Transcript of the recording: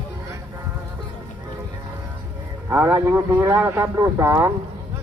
เอาละยิงดีแล้วนะครับลูกสอง